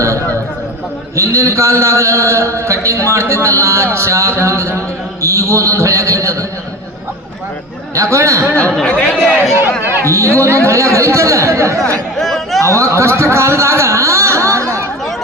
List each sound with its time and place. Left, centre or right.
0.0 s a sound: right
1.1 s a man's voice: right
7.9 s a man's voice: right
8.8 s speech: centre
10.3 s a man's voice: right
12.2 s chatter: centre
12.6 s a sound: right